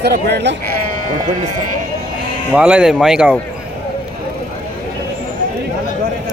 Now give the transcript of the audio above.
వాళ్ళదే మై కావు.